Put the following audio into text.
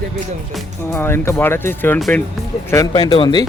వెనక బాడీ వచ్చి 7.7 పాయింట్ ఉంది.